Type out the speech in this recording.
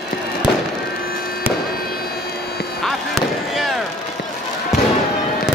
Happy New Year!